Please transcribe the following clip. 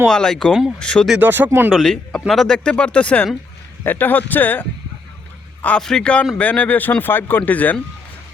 আলাইকুম সুধী দর্শক মণ্ডলী, আপনারা দেখতে পারতেছেন এটা হচ্ছে African ban aviation 5 contingent.